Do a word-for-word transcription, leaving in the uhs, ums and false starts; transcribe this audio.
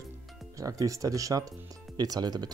Active Steady Shot. It's a little bit.